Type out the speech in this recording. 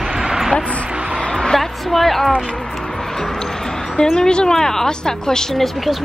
That's why, the only reason why I asked that question is because